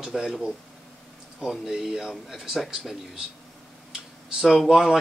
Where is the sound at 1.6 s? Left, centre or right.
Centre.